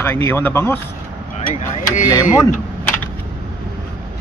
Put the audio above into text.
Inihaw na bangos. Ay, ay. Lemon.